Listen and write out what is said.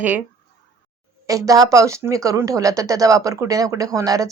आहे. एकदा हा पाऊच तुम्ही करून ठेवला तर त्याचा वापर कुठे ना कुठे होणारच.